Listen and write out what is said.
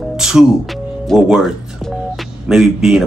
Two were worth maybe being a